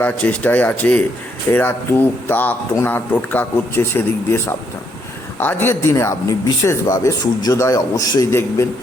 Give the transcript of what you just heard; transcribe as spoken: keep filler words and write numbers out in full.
চেষ্টায় আছে, এরা তুক তাক টোনা টোটকা করছে, সেদিক দিয়ে সাবধান। আজকের দিনে আপনি বিশেষভাবে সূর্যোদয় অবশ্যই দেখবেন।